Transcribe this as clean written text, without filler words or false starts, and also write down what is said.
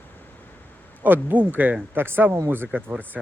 От бумкає так само музика творця.